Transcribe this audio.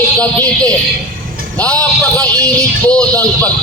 Cavite. Napakainit po ng pag.